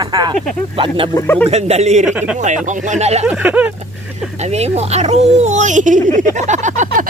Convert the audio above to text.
Pag nabugbog ang daliri mo, ewan ko na lang. Sabi mo, aroy!